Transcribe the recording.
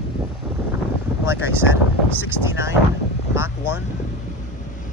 Like I said, 69 Mach 1.